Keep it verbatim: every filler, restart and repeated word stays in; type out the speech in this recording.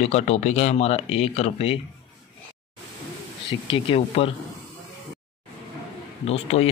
का टॉपिक है हमारा एक रुपये सिक्के के ऊपर। दोस्तों ये।